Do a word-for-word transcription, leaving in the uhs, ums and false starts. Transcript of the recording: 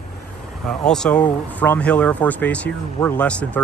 Uh, also from Hill Air Force Base here, we're less than thirty.